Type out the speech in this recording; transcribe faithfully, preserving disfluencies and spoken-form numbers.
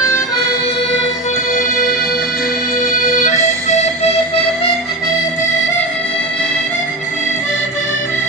(no speech)